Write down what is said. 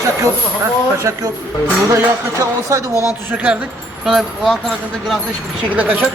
Kaçak yok. Kaçak yok. Burada yağ kaçağı olsaydı volantı sökerdik. Sonra volant arkasında grantlı hiçbir şekilde kaçak.